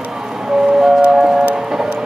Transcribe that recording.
(no speech)